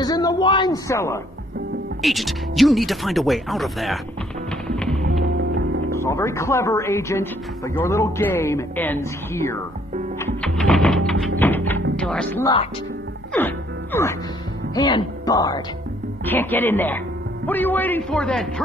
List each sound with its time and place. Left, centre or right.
0.0 s a sound: centre
2.0 s speech: centre
4.6 s music: centre
5.9 s speech: centre
10.1 s music: centre
12.0 s speech: centre
13.3 s music: centre
14.8 s speech: centre